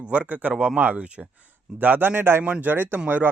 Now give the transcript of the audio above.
Work કરવામાં આવ્યું છે. દાદાને ડાયમંડ જડિત મયુરા.